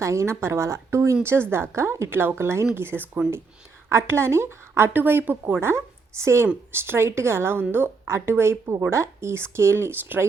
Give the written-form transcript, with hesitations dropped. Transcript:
అయినా పర్వాలా, 2 ఇంచెస్ దాకా ఇట్లా ఒక లైన్ గీసేసుకోండి. అట్లానే అటువైపు కూడా సేమ్ స్ట్రైట్గా ఎలా ఉందో అటువైపు కూడా ఈ స్కేల్ని స్ట్రైట్.